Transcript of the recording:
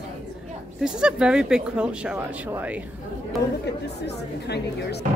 This is a very big quilt show, actually. Oh, look at this is kind of yours.